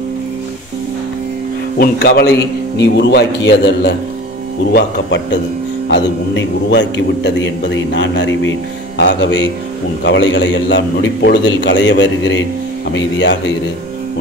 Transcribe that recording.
உன் கவலை நீ உருவாக்கியதல்ல, உருவாக்கப்பட்டது. அது உன்னை உருவாக்கிவிட்டது என்பதை நான் அறிவேன். ஆகவே உன் கவலைகளை எல்லாம் நொடிப்பொழுதில் களைய வருகிறேன். அமைதியாக இரு.